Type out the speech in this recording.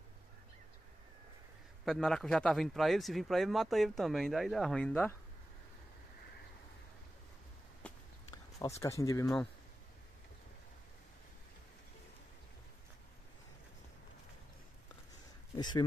O pé de maracujá tá vindo pra ele, se vir pra ele, mata ele também. Daí dá ruim, não dá? Olha os cachinhos de limão. Esse